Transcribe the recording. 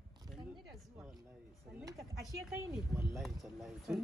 Sannu da zuwa. Wallahi. Sannan ka ashe kai ne. Wallahi tallahi tun.